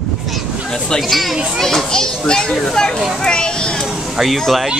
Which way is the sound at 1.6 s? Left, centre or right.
Centre.